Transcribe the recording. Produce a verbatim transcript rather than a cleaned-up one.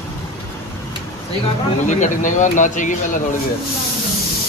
सही कहा। उंगली कटने के बाद नाचेगी पहले थोड़ी देर।